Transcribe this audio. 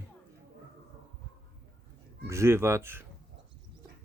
Grzywacz.